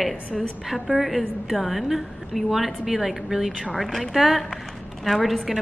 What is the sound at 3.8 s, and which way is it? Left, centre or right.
Speech, centre.